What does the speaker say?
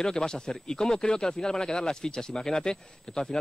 Creo que vas a hacer y cómo creo que al final van a quedar las fichas. Imagínate que tú al final.